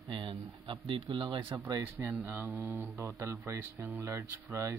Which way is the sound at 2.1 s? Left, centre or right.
Right.